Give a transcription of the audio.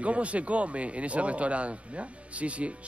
¿Cómo se come en ese restaurante? Sí, sí.